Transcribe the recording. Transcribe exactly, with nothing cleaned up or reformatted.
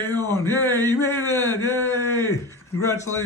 On. Yay, you made it! Yay! Congratulations.